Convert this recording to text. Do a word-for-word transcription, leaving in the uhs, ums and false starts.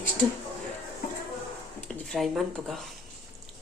Next fry ಮನ್ಪುಗ.